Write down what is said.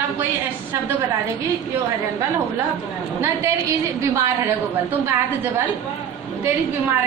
कोई शब्द बता दे कि यो हरियाणा बल हो बोला ना तेरी इस बीमार है बल तुम बात जबल तेरी बीमार।